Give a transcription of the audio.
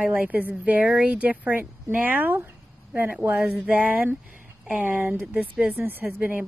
My life is very different now than it was then, and this business has been able